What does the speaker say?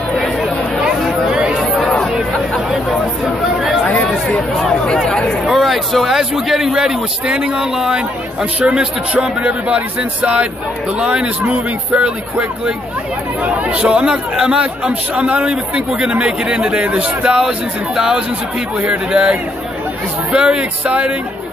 I had to see it. All right, so as we're getting ready, we're standing online. I'm sure Mr. Trump and everybody's inside. The line is moving fairly quickly. So I don't even think we're going to make it in today. There's thousands and thousands of people here today. It's very exciting.